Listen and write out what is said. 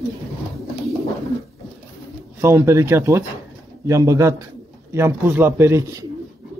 S-au împerecheat toți, i-am băgat, i-am pus la perechi.